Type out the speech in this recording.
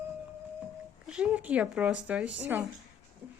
Кажи, як є просто, і все.